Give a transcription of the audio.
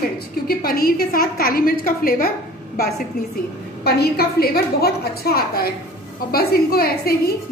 मिर्च, क्योंकि पनीर के साथ काली मिर्च का फ्लेवर, बस इतनी सी, पनीर का फ्लेवर बहुत अच्छा आता है। और बस इनको ऐसे ही।